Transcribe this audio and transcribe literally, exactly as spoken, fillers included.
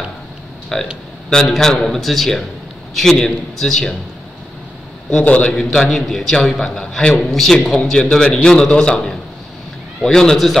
哎，那你看我们之前，去年之前，Google 的云端硬碟教育版的还有无限空间，对不对？你用了多少年？我用了至少。